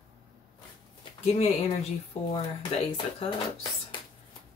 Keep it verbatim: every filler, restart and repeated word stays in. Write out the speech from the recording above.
Give me an energy for the Ace of Cups.